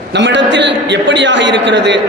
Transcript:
நம்மிடத்தில் எப்படியாக இருக்கிறது?